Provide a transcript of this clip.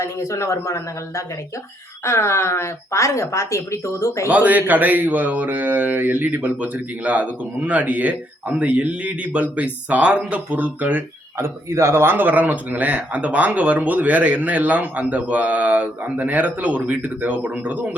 நீங்க சொன்ன வருமானங்கள் தான் கிடைக்கும். பாருங்க, பார்த்து எப்படி தோதோ அதாவது கடை ஒரு எல்இடி பல்ப் வச்சிருக்கீங்களா, அதுக்கு முன்னாடியே அந்த எல்இடி பல்பை சார்ந்த பொருட்கள் அதை வாங்க வர்றாங்கன்னு வச்சுக்கோங்களேன். அந்த வாங்க வரும்போது வேற என்ன எல்லாம் அந்த நேரத்துல ஒரு வீட்டுக்கு தேவைப்படும்ன்றது.